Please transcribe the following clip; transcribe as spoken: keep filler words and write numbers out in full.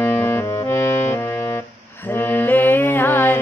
हल्ले।